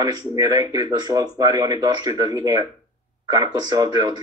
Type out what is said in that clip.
Oni su mi rekli da su u stvari oni došli da vide kako se ovde.